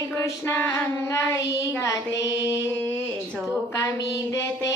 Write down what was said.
कृष्णा अंगाई गाते, झोका मी देते.